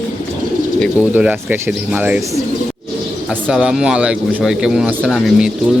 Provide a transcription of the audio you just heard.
এই কবুতর আজকে এসে দেখি মারা গেছে। আসসালামু আলাইকুম, সবাই কেমন আছেন? আমি মিতুল।